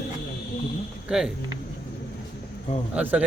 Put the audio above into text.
काय आज सगळे.